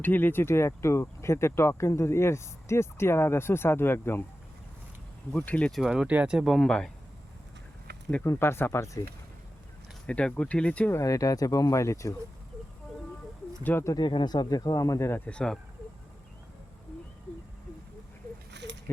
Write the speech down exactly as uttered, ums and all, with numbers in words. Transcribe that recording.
গুঠি লিচুটি একটু খেতে টক, কিন্তু এর টেস্টই আলাদা, সুস্বাদু একদম গুঠি লিচু। আর ওটি আছে বোম্বাই, দেখুন পারসা পারসি, এটা গুঠি লিচু আর এটা আছে বোম্বাই লিচু। যতটি এখানে সব দেখো আমাদের আছে সব।